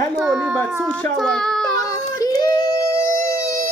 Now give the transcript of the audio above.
Hallo, lieber Zuschauer.